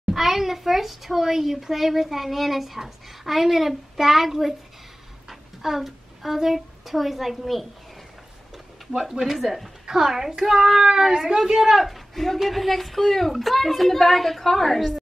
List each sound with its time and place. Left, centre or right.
0.1 s a child's voice: centre
9.8 s a child's voice: centre
11.7 s a woman's voice: centre
13.3 s a woman's voice: centre